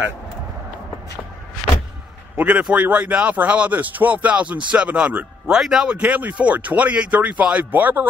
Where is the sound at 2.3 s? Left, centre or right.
Centre.